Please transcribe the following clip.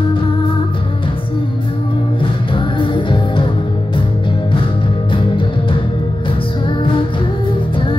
My place in. Swear I could have done.